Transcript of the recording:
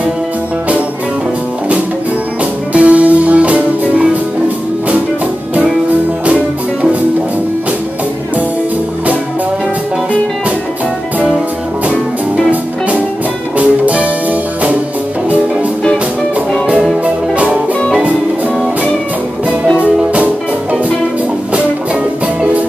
(no speech)